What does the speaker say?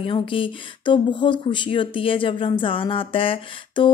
की। तो बहुत खुशी होती है जब रमज़ान आता है। तो।